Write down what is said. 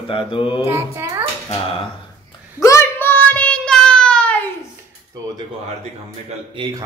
बता दो। हाँ, good morning guys. तो देखो हार्दिक, हमने कल एक